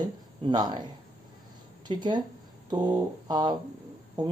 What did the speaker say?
ना आए। ठीक है, तो आप।